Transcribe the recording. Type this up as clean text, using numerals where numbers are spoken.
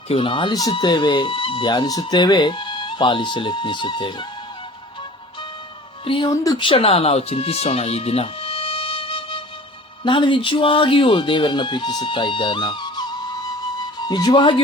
ವಾಕ್ಯವನ್ನು ಆಲಿಸುತ್ತೇವೆ, ಧ್ಯಾನಿಸುತ್ತೇವೆ, ಪಾಲಿಸಲು ಯತ್ನಿಸುತ್ತೇವೆ. ಪ್ರಿಯ, ಒಂದು ಕ್ಷಣ ನಾವು ಚಿಂತಿಸೋಣ. ಈ ದಿನ ನಾನು ನಿಜವಾಗಿಯೂ ದೇವರನ್ನ ಪ್ರೀತಿಸುತ್ತಾ ಇದ್ದೇನ? ನಿಜವಾಗಿಯೂ.